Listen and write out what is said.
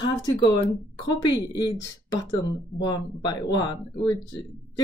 Have to go and copy each button one by one, which